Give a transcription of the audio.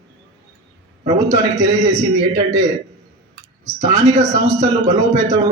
ప్రభుత్వానికి తెలియజేసింది ఏంటంటే, స్థానిక సంస్థలు బలోపేతంలో.